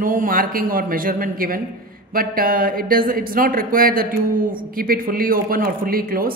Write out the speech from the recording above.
No marking or measurement given, but it's not required that you keep it fully open or fully closed.